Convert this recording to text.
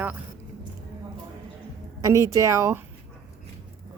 อันนี้แจ่ว